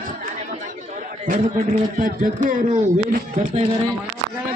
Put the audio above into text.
ಪಡೆದುಕೊಂಡಿರುವಂತಹ ಜಗ್ಗು ಅವರು ವೇದಿಕೆ ಬರ್ತಾ ಇದ್ದಾರೆ.